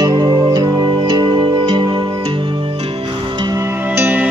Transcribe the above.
(no speech)